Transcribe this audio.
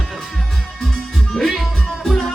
เฮ้ย